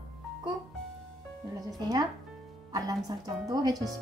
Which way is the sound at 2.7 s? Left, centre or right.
Centre.